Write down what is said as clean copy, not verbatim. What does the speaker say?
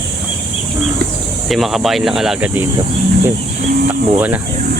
Ito yung mga kabayan lang alaga dito. Yun, takbuhan na.